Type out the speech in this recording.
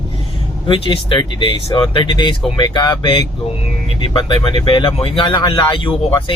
Which is 30 days. So, 30 days kung may kabig, kung hindi pantay manibela mo. Yun nga lang ang layo ko kasi.